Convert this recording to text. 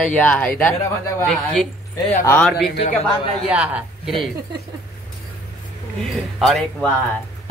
यह है इधर विक्की, और विक्की के भांजा यह है क्रिस, और एक वह है।